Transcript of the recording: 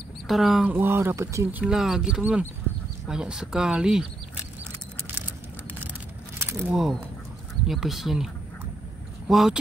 Terang. Wow, dapat cincin lagi teman-teman. Banyak sekali. Wow, ini apa isinya nih? Wow,